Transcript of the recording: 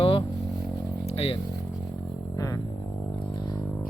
Ayan.